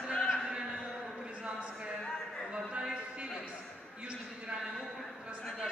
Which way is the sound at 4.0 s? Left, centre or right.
Right.